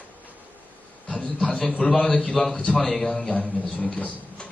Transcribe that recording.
단순히 골방에서 기도하는 그 차원의 얘기하는 게 아닙니다. 주님께서.